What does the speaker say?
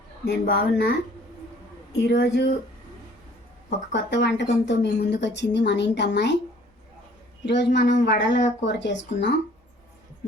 నేను బాగున్నా. ఈరోజు ఒక కొత్త వంటకంతో మీ ముందుకు వచ్చింది మన ఇంటి అమ్మాయి. ఈరోజు మనం వడల కూర చేసుకుందాం.